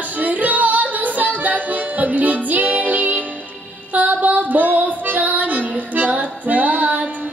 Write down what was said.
Роду солдат поглядели, а бобов-то не хватает.